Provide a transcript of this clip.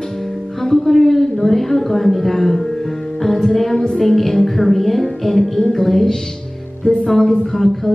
한국어를 노래할 거랍니다. Today I will sing in Korean and English. This song is called.